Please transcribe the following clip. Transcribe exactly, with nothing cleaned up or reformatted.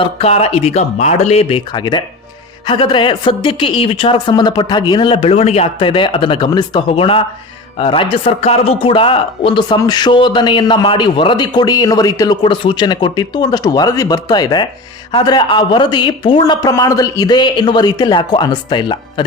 ಸರ್ಕಾರ ಇದೀಗ ಮಾಡಲೇಬೇಕಾಗಿದೆ. ಹಾಗಾದ್ರೆ ಸದ್ಯಕ್ಕೆ ಈ ವಿಚಾರಕ್ಕೆ ಸಂಬಂಧಪಟ್ಟ ಹಾಗೆ ಏನೆಲ್ಲ ಬೆಳವಣಿಗೆ ಆಗ್ತಾ ಇದೆ, ಅದನ್ನು ಗಮನಿಸ್ತಾ ಹೋಗೋಣ. ಆ, ರಾಜ್ಯ ಸರ್ಕಾರವೂ ಕೂಡ ಒಂದು ಸಂಶೋಧನೆಯನ್ನ ಮಾಡಿ ವರದಿ ಕೊಡಿ ಎನ್ನುವ ರೀತಿಯಲ್ಲೂ ಕೂಡ ಸೂಚನೆ ಕೊಟ್ಟಿತ್ತು. ಒಂದಷ್ಟು ವರದಿ ಬರ್ತಾ ಇದೆ. ಆದರೆ ಆ ವರದಿ ಪೂರ್ಣ ಪ್ರಮಾಣದಲ್ಲಿ ಇದೆ ಎನ್ನುವ ರೀತಿಯಲ್ಲಿ ಯಾಕೋ ಅನಿಸ್ತಾ ಇಲ್ಲ. ಅದೇ.